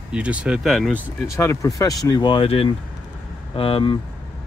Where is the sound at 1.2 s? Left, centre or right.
Centre.